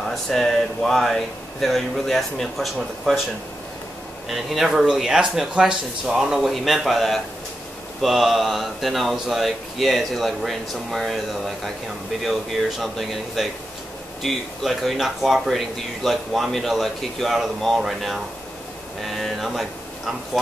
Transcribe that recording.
I said, why? He's like, are you really asking me a question with a question? And he never really asked me a question, so I don't know what he meant by that. But then I was like, yeah, is it like written somewhere that like I can't video here or something? And he's like, do you like, are you not cooperating? Do you like want me to like kick you out of the mall right now? And I'm like, I'm cooperating.